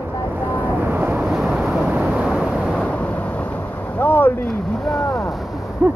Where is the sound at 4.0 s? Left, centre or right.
Left.